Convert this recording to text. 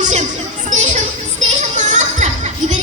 സ്നേഹം, സ്നേഹം മാത്രം. ഇവരെ.